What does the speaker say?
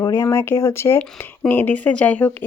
আমাকে হচ্ছে নিয়ে দিছে। যাই হোক।